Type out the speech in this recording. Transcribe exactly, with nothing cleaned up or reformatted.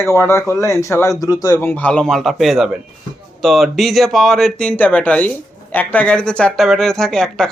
Order করলে ইনশাল্লাহ দ্রুত এবং ভালো মালটা পেয়ে যাবেন। তো ডিজে পাওয়ারের তিনটা ব্যাটারি, একটা গাড়িতে চারটা ব্যাটারি থাকে, একটা।